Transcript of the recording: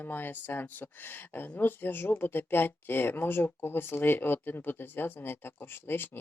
Немає сенсу. Ну, зв'яжу, буде 5, може, у когось один буде зв'язаний, також лишній.